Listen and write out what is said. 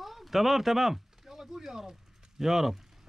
تمام تمام. يلا قول يا رب. يا رب.